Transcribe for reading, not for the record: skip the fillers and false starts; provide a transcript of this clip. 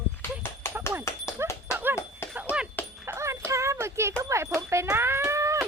พ่ออ้วนพ่ออ้วนพ่ออ้วนพ่ออ้วนค่ะเมื่อกี้ก็ปล่อยผมไปน้ำ